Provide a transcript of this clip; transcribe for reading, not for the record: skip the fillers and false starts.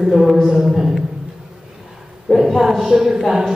Doors open. Redpath Sugar Factory.